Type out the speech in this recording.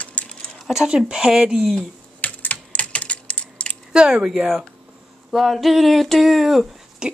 I typed in petty. There we go. La do do do.